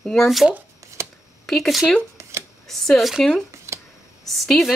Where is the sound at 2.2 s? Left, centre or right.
Right.